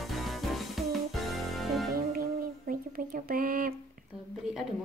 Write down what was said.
Dobri, aduh.